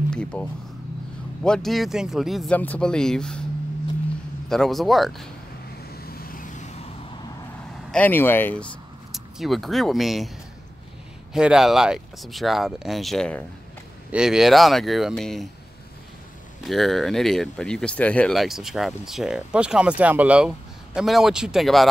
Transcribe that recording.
People. What do you think leads them to believe that it was a work? Anyways, if you agree with me, hit that like, subscribe, and share. If you don't agree with me, you're an idiot, but you can still hit like, subscribe, and share. Post comments down below. Let me know what you think about